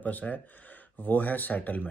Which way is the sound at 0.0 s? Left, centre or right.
Left.